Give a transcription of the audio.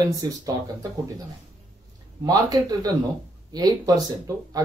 Expensive stock ಅಂತ ಕೊಟ್ಟಿದ್ದಾನೆ. Market return 8%.